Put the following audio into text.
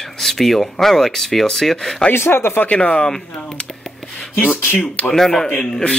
Spheal. I like Spheal. See, I used to have the fucking He's cute, but no, fucking.